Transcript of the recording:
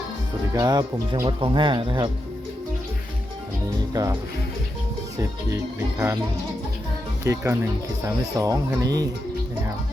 สวัสดีครับผมช่างวัดคลอง5นะครับ อันนี้ก็ เสร็จอีกหนึ่งคัน K91-3 2คันนี้นะครับ